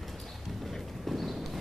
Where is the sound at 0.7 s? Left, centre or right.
Centre.